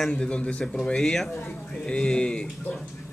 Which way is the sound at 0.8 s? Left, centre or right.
Centre.